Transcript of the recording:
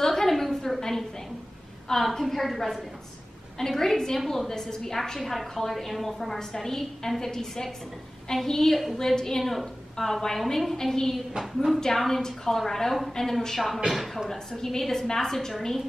They'll kind of move through anything compared to residents. And a great example of this is we actually had a collared animal from our study, M56, and he lived in Wyoming, and he moved down into Colorado and then was shot in North Dakota. So he made this massive journey.